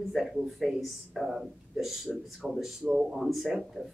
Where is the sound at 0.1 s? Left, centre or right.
Centre.